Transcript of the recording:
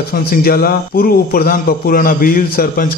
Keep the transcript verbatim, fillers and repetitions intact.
लक्ष्मण सिंह जाला, पूर्व उप प्रधान पप्पू राणा भील, सरपंच।